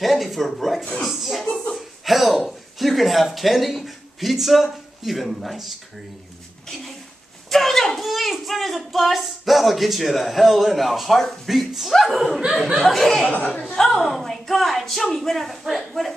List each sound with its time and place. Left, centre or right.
0.0 s a woman's voice: centre
1.0 s a sound: centre
6.7 s speech: centre
12.8 s a woman's voice: centre
13.5 s a woman's voice: left
13.7 s a woman's voice: centre